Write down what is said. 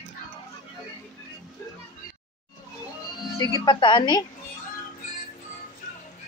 Sige pa taan eh.